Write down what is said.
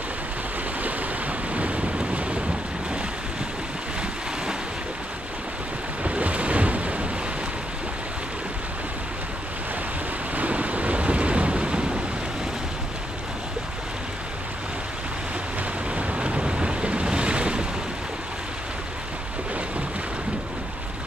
(no speech)